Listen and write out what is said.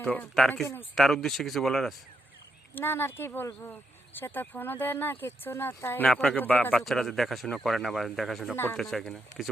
তো তার কি, তার উদ্দেশ্যে কিছু বলার আছে? না না, আর কি বলবো, সে তো ফোনও দেয় না, কিচ্ছু না। তাই না আপনাকে বাচ্চারা যে দেখাশোনা করে না বা দেখাশোনা করতে চায় কিনা কিছু?